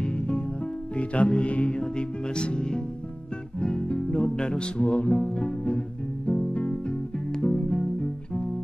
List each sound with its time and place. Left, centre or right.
0.9 s music: left